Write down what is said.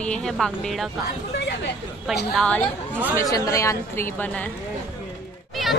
ये है बागबेड़ा का पंडाल जिसमें चंद्रयान 3 बना है।